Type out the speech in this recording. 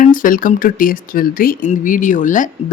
Friends, welcome to TS jewellery. இந்த வீடியோவில்